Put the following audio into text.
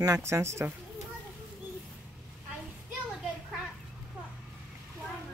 Snacks and stuff. I'm still a good climber.